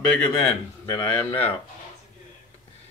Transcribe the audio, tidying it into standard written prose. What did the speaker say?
Bigger then than I am now.